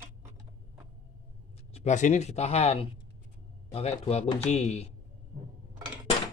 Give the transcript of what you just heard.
Sebelah sini ditahan pakai dua kunci.